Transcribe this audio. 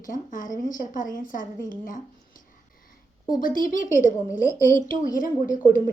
അറിവിന് ചിലപ്പോൾ അറിയാൻ സാധ്യതയില്ല. ഉപദ്വീപീയ പീഠഭൂമിയിലെ ഏറ്റവും ഉയരം കൂടിയ കൊടുമുടി.